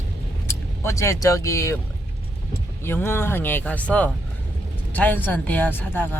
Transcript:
어제 저기 영흥항에 가서 자연산 대하 사다가.